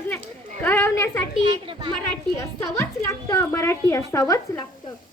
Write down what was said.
कळवण्यासाठी मराठी असावंच लागतं, मराठी असावंच लागतं.